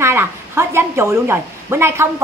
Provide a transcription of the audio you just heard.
Nay là hết dám chùi luôn rồi. Bữa nay không.